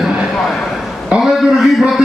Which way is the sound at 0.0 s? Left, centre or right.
Centre.